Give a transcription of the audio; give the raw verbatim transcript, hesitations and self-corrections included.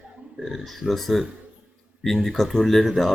E, şurası indikatörleri de.